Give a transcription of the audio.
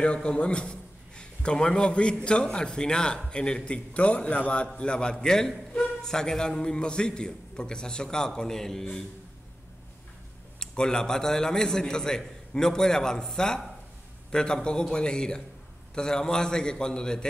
Pero como hemos visto, al final en el TikTok la Batgirl se ha quedado en un mismo sitio, porque se ha chocado con la pata de la mesa, entonces no puede avanzar, pero tampoco puede girar. Entonces vamos a hacer que cuando detecte